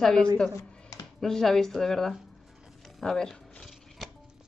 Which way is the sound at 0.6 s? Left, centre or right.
Left.